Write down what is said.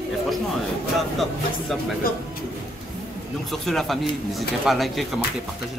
Et franchement, top, top, top, top, ma gueule. Donc sur ce, la famille, n'hésitez pas à liker, commenter, partager.